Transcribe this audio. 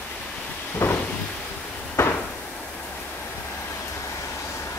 (no speech)